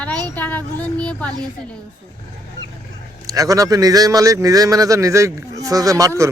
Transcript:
তারা এই টাকাগুলো নিয়ে পালিয়ে চলে গেছে। এখন আপনি নিজেই মালিক, নিজেই ম্যানেজার, নিজেই মাঠ কর্মী।